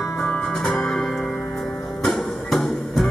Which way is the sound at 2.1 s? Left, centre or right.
Centre.